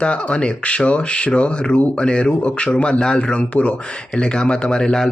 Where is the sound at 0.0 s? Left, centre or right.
Left.